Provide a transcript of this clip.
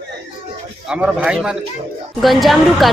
ଆମର ଭାଇମାନେ। ଗଞ୍ଜାମରୁ।